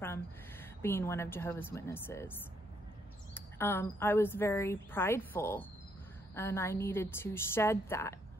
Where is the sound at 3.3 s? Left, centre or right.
Centre.